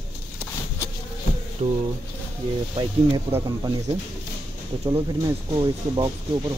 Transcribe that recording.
तो ये पैकिंग है पूरा कंपनी से। तो चलो फिर मैं इसको इसके बॉक्स के ऊपर।